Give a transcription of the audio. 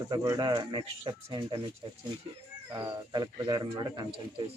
కూడా next steps ఏంటని చర్చించి కలెక్టర్ గారిని కూడా కన్సల్ట్ చేసి.